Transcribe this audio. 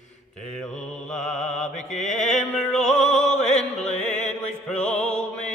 Till I became a roving blade, which proved me.